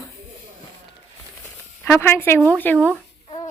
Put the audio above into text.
พังพังใส่หูใส่หู